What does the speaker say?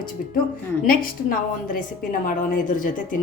ಮುಚ್ಚಿಬಿಟ್ಟು ನೆಕ್ಸ್ಟ್ ನಾವು ಒಂದು ರೆಸಿಪಿನ ಮಾಡೋಣ ಇದ್ರ ಜೊತೆ.